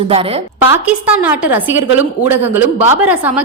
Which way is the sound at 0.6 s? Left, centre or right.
Centre.